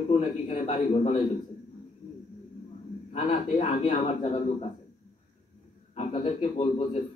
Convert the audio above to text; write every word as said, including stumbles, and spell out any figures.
কেউ নাকি এখানে বাড়ি ঘর বানাই ফেলছে। থানাতে আমি আমার যারা লোক আছে আপনাদেরকে বলবো যে।